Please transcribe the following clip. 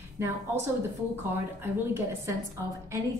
Now, also with the Fool card, I really get a sense of anything.